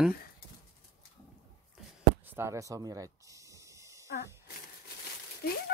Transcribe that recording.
Stare Somirec.